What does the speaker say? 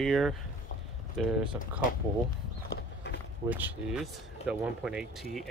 Here there's a couple, which is the 1.8T.